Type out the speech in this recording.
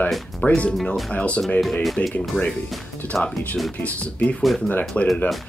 I braise it in milk, I also made a bacon gravy to top each of the pieces of beef with, and then I plated it up.